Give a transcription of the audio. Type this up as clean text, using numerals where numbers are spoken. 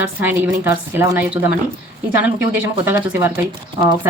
Thoughts and evening thoughts ఎలా ఉన్నాయో చూద్దామండి. ఈ ఛానల్ ముఖ్య ఉద్దేశం కొత్తగా చూసే వారిపై ఒకసారి.